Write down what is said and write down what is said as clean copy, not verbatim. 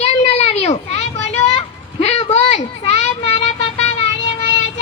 કેમ ન લાવ્યો? સાહેબ, બોલો. હા, બોલ. સાહેબ, મારા પપ્પા વાડીએ વયા.